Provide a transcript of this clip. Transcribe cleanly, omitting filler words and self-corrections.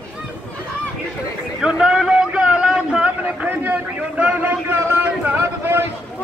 You're no longer allowed to have an opinion. You're no longer allowed to have a voice.